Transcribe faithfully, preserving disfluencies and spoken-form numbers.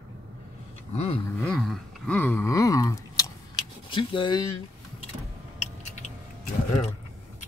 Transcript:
Mmm, mmm, mmm. Cheat day. Yeah, yeah.